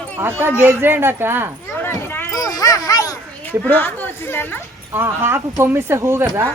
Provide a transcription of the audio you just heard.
అక్క గెస్ చేయండి అక్క. ఇప్పుడు ఆ హాకు కొమ్మిస్తే హూ కదా.